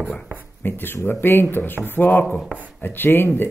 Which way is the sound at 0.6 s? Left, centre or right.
Left.